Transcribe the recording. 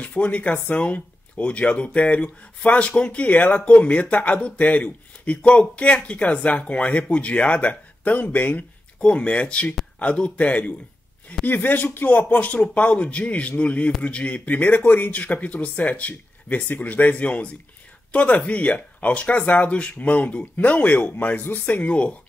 De fornicação ou de adultério faz com que ela cometa adultério. E qualquer que casar com a repudiada também comete adultério. E veja o que o apóstolo Paulo diz no livro de 1 Coríntios, capítulo 7, versículos 10 e 11. Todavia, aos casados mando, não eu, mas o Senhor,